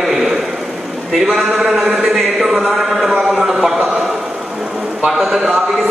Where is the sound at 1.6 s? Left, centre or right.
Centre.